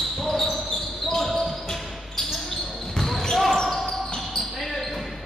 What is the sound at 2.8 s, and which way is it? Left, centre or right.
Basketball bounce, centre.